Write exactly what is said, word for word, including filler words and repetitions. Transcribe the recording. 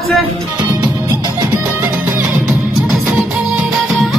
से।